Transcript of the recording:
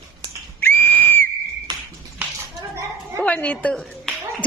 કોણ તું?